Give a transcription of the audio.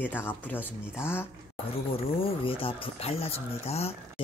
위에다가 뿌려줍니다. 고루고루 위에다 발라줍니다.